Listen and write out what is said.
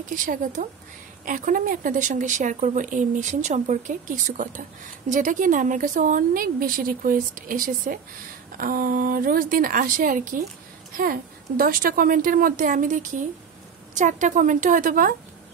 স্বাগত। এখন আমি আপনাদের সঙ্গে শেয়ার করব এই মেশিন সম্পর্কে কিছু কথা, যেটা কি না আমার কাছে অনেক বেশি রিকোয়েস্ট এসেছে, রোজ দিন আসে আর কি। হ্যাঁ, 10টা কমেন্টের মধ্যে আমি দেখি 4টা কমেন্টে হয়তো বা।